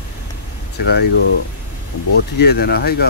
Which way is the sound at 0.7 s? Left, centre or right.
Left.